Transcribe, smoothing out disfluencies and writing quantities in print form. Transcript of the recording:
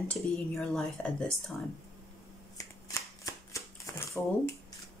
To be in your life at this time. The Fool.